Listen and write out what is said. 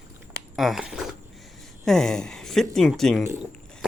อ่ะ แหมฟิตจริงๆ